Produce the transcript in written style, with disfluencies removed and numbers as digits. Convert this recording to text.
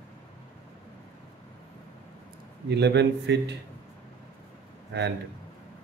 11 feet and